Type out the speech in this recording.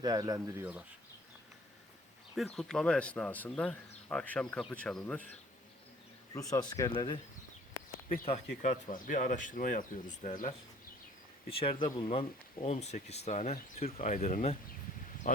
Değerlendiriyorlar. Bir kutlama esnasında akşam kapı çalınır. Rus askerleri bir tahkikat var, bir araştırma yapıyoruz derler. İçeride bulunan 18 tane Türk aydınını.